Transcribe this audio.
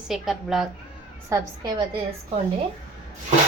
Shekhar blog subscribe అయితే చేసుకోండి.